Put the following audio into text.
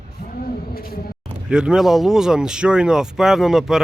Людмила Лузан щойно впевнено.